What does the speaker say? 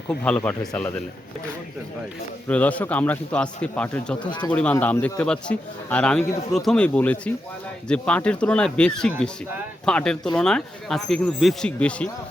খুব ভালো পাট হয়েছে আল্লাহ দিলে। প্রিয় দর্শক, আমরা কিন্তু আজকে পাটের যথেষ্ট পরিমাণ দাম দেখতে পাচ্ছি। আর আমি কিন্তু প্রথমেই বলেছি যে পাটের তুলনায় ব্যবসায়িক বেশি, পাটের তুলনায় আজকে কিন্তু ব্যবসায়িক বেশি।